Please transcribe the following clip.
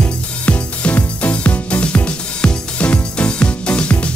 (no speech)